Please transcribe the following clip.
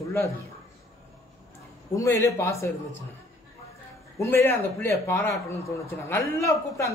சொல்லாதீங்க. உண்மையிலே பாசம் இருந்துச்சுன்னா, உண்மையிலே அந்த பிள்ளைய பாராட்டணும்னு தோணுச்சுன்னா நல்லா கூப்பிட்டு.